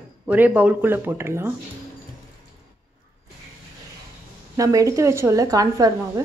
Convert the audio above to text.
ஒரே பவுலுக்குள்ளே போட்டுடலாம். நம்ம எடுத்து வச்சோம்ல கார்ன்ஃப்ளவர் மாவு,